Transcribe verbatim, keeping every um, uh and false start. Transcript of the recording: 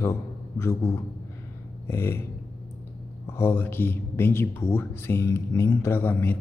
O jogo é, rola aqui bem de boa, sem nenhum travamento.